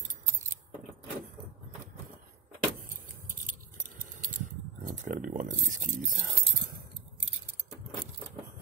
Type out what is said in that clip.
It's got to be one of these keys.